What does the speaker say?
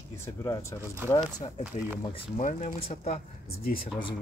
И собирается, разбирается. Это ее максимальная высота. Здесь развод.